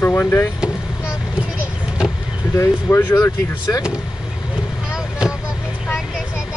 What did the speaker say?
For one day? No, 2 days. 2 days? Where's your other teacher? Sick? I don't know, but Miss Parker said